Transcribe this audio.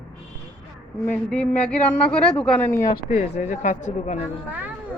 ডিম ম্যাগি রান্না করে দোকানে নিয়ে আসতে এসে, এই যে খাচ্ছে দোকানে বসে।